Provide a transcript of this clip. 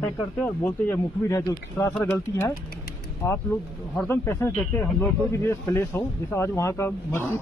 करते हैं और बोलते ये मुखबिर है, जो सरासर गलती है। आप लोग हरदम पेशेंस देखते हैं, हम लोग कोई भी प्लेस हो, जैसे आज वहाँ का मस्जिद।